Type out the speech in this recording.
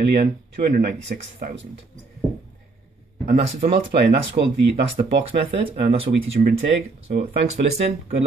296,000. And that's it for multiplying. That's the box method, and that's what we teach in Brynteg. So thanks for listening. Good luck.